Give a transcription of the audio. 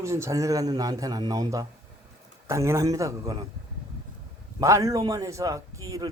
잘 내려갔는데 나한테는 안 나온다. 당연합니다. 그거는. 말로만 해서 악기를.